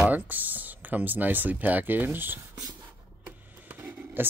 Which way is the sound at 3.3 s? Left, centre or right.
Centre.